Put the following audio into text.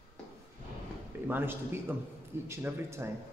But he managed to beat them each and every time.